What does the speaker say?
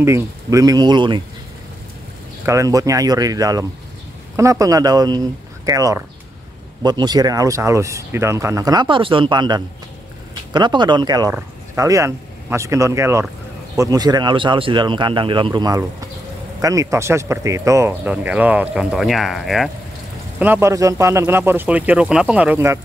Belimbing, belimbing mulu nih. Kalian buat nyayur di dalam. Kenapa nggak daun kelor buat ngusir yang halus-halus di dalam kandang? Kenapa harus daun pandan? Kenapa nggak daun kelor? Sekalian masukin daun kelor buat ngusir yang halus-halus di dalam kandang, di dalam rumah lu. Kan mitosnya seperti itu, daun kelor contohnya ya. Kenapa harus daun pandan? Kenapa harus kulit jeruk? Kenapa nggak?